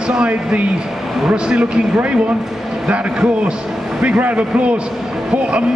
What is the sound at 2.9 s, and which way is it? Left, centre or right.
A man's voice, right.